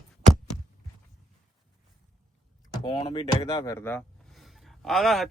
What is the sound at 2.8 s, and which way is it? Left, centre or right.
Speech, centre.